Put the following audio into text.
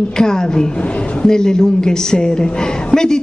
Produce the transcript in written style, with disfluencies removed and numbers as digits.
Cavi nelle lunghe sere.